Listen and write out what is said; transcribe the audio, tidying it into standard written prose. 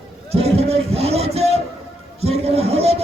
যেখানে খাল আছে সেখানে।